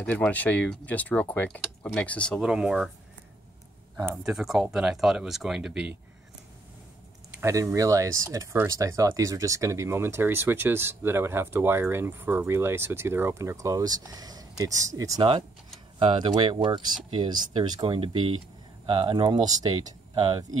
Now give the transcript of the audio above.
I did want to show you just real quick what makes this a little more difficult than I thought it was going to be. I didn't realize at first, I thought these were just going to be momentary switches that I would have to wire in for a relay so it's either open or closed. It's not. The way it works is there's going to be a normal state of